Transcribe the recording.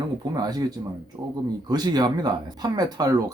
이런 거 보면 아시겠지만 조금 이 거시기 합니다. 팜메탈로.